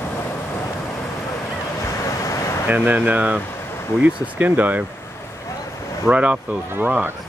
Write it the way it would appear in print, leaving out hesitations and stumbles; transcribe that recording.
And then we used to skin dive right off those rocks.